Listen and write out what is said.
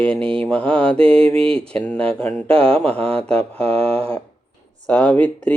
महादेवी छिन्नघण्टा महातपाः। सावित्री।